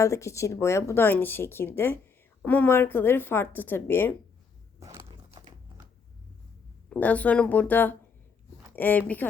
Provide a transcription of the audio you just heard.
Keçeli boya. Bu da aynı şekilde. Ama markaları farklı tabii. Daha sonra burada birkaç